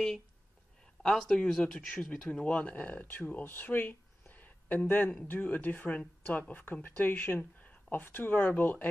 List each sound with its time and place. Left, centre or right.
1.0 s speech: centre